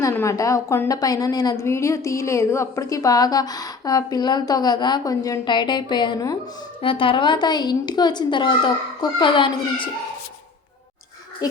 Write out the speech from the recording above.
అనమాట కొండపైన. నేను అది వీడియో తీయలేదు, అప్పటికి బాగా పిల్లలతో కదా కొంచెం టైట్ అయిపోయాను. తర్వాత ఇంటికి వచ్చిన తర్వాత ఒక్కొక్క దాని గురించి.